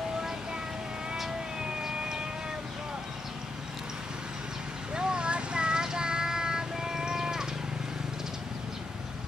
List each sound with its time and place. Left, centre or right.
1.6 s emergency vehicle: centre
4.9 s child singing: right